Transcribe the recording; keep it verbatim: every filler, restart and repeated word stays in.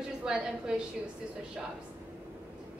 Which is when employees choose to switch jobs.